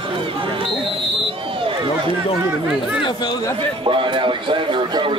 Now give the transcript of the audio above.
No, don't hit him. Brian Alexander recovers.